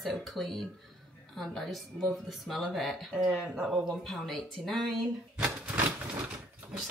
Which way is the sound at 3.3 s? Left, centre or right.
Centre.